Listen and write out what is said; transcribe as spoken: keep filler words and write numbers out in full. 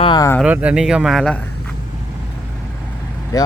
อ่ารถอันนี้ก็มาละ เดี๋ยว